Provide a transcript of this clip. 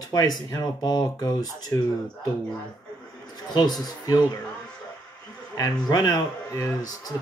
Twice, the handoff ball goes to the closest fielder, and run out is to the